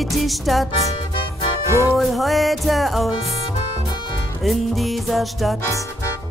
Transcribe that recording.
Die Stadt wohl heute aus in dieser Stadt?